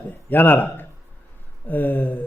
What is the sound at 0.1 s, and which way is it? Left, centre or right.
A man's voice, left.